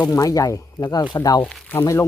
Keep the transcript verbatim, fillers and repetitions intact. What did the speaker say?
ร่มไม้ใหญ่แล้วก็สะเดาทำให้ร่ม